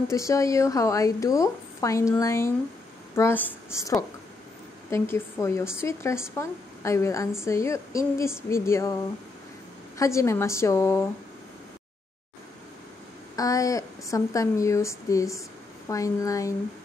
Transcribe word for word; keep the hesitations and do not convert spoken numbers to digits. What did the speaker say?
To show you how I do fine line brush stroke. Thank you for your sweet response. I will answer you in this video. 始めましょう。I sometimes use this fine line.